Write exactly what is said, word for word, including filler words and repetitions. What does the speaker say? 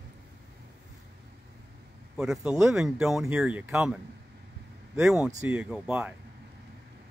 But if the living don't hear you coming, they won't see you go by.